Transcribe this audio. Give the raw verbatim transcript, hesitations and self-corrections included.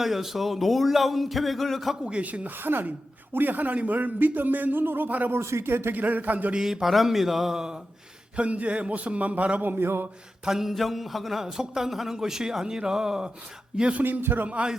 하여서 놀라운 계획을 갖고 계신 하나님, 우리 하나님을 믿음의 눈으로 바라볼 수 있게 되기를 간절히 바랍니다. 현재 모습만 바라보며 단정하거나 속단하는 것이 아니라 예수님처럼 eyes.